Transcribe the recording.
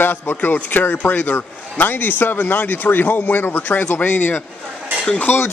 Basketball coach Kerry Prather, 97-93 home win over Transylvania concludes.